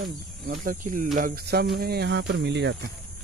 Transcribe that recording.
मतलब कि लगसम में यहाँ पर मिल ही जाता है।